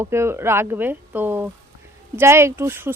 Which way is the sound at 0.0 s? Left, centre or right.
Centre.